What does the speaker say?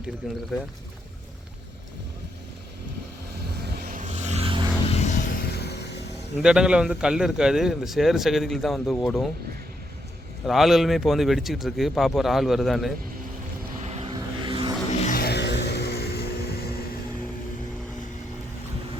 இருக்குங்கிறத. இந்த இடங்களில் வந்து கல் இருக்காது, இந்த சேறு சகதிகள் தான் வந்து ஓடும். இறால்களுமே இப்போ வந்து வெடிச்சிக்கிட்டு இருக்கு. பார்ப்போம் இறால் வருதான்னு.